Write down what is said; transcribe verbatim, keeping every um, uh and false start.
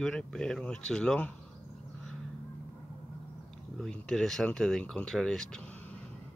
Pero esto es lo, lo interesante de encontrar esto.